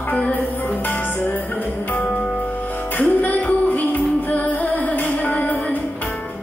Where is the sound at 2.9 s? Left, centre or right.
Left.